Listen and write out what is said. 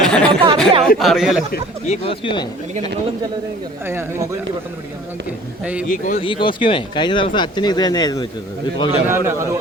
അറിയാലോ. ഈ കോസ്റ്റ്യൂമേ എനിക്ക് നിങ്ങളും ചിലരെ എനിക്കറിയാം. മുഖം എനിക്ക് പെട്ടെന്ന് പിടിക്കാൻ. ഈ കോസ്റ്റ്യൂമേ കഴിഞ്ഞ ദിവസം അച്ഛന് ഇത് തന്നെയായിരുന്നു വെച്ചത് ഈ പ്രോഗ്രാം.